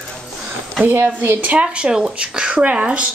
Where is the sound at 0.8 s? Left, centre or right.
Right.